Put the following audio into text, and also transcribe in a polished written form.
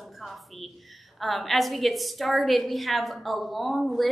Coffee. As we get started, we have a long list.